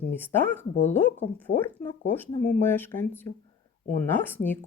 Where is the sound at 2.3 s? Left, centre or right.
Left.